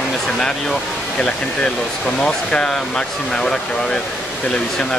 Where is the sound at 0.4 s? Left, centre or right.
Centre.